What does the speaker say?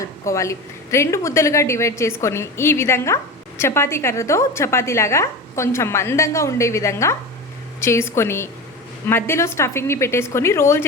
కలుపుకోవాలి. రెండు ముద్దలుగా డివైడ్ చేసుకొని ఈ విధంగా చపాతీ కర్రతో చపాతీలాగా కొంచెం మందంగా ఉండే విధంగా చేసుకొని మధ్యలో స్టఫింగ్ని పెట్టేసుకొని రోల్.